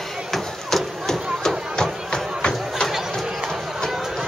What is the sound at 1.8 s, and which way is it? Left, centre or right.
Music, left.